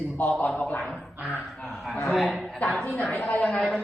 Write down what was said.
ออกก่อนออกหลัง ใช่ จากที่ไหนอะไรยังไงมัน